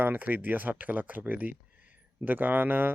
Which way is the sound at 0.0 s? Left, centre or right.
Right.